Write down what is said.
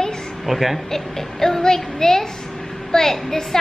Okay. It was like this, but the